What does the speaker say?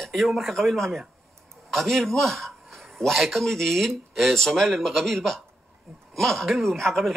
Iyagu marka qabiil maha miya? Qabiil maaha, waxay ka mid yihiin Somaliland. Ma qabiil ba maaha. Galmudug maxaa qabiil?